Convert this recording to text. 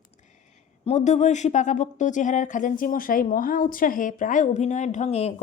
মধ্যবয়সী পাকাপোক্ত চেহারার খাজাঞ্চি মশাই মহা উৎসাহে প্রায় অভিনয়ের ঢঙে।